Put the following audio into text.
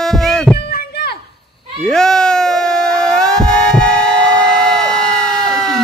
Yeah!